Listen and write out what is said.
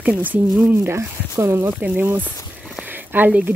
Que nos inunda cuando no tenemos alegría.